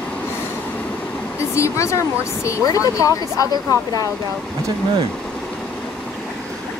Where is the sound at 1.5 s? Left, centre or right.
Left.